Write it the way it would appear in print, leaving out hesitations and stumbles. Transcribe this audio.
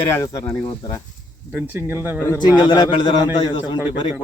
ಆಗುತ್ತೆ ಸರ್ ನನಗೆ ಒಂಥರ. ಡ್ರಿಂಚಿಂಗ್ ಇಲ್ಲದೆ. ಡ್ರಿಂಚಿಂಗ್ ಇಲ್ದಲೆ ಬೆಳೆದಿರೋಂಥ ಇದು ಶುಂಠಿ ಬರೀ.